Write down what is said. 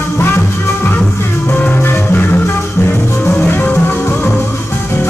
Mais de uma semana que eu não vejo meu amor.